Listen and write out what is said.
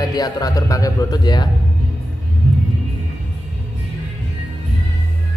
Diatur-atur pakai Bluetooth ya.